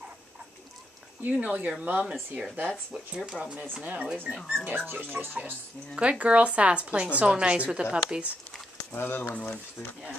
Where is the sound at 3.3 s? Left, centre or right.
Right.